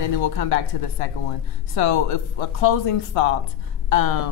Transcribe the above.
And then we'll come back to the second one. So if a closing thought.